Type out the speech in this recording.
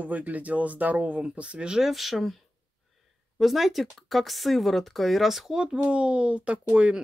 Выглядело здоровым, посвежевшим. Вы знаете, как сыворотка. И расход был такой.